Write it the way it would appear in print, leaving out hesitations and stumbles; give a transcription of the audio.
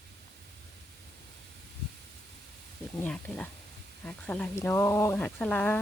ขึ้นยากเด้อล่ะ หักสละพี่น้องหักสละ